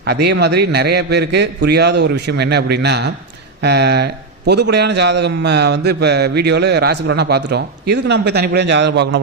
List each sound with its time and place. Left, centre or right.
0.0 s a man's voice: right